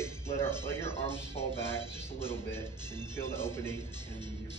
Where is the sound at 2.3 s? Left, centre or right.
Centre.